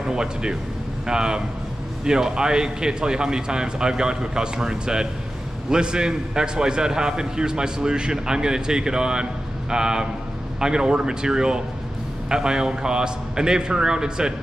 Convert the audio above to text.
Know what to do. You know, I can't tell you how many times I've gone to a customer and said, listen, XYZ happened, here's my solution, I'm gonna take it on, I'm gonna order material at my own cost. And they've turned around and said,